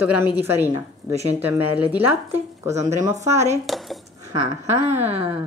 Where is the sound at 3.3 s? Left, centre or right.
Right.